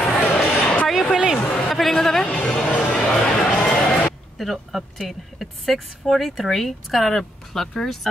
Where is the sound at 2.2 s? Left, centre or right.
Left.